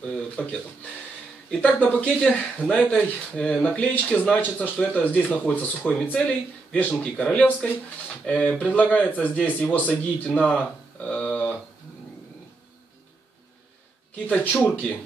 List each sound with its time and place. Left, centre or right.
1.5 s speech: centre
2.0 s speech: centre
11.1 s a sound: centre
14.1 s speech: left